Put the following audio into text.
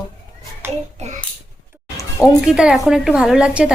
অঙ্কিতার এখন একটু ভালো লাগছে।